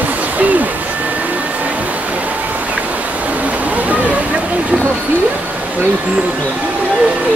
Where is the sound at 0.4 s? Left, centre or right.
Right.